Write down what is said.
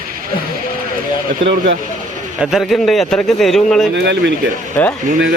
എത്ര കൊടുക്ക? എത്രക്കുണ്ട്? എത്രക്ക് തരും നിങ്ങള്? 3.25 എനിക്ക്. ഏ? 3.25.